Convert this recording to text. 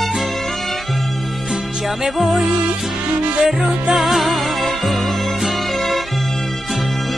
Ya me voy derrotado.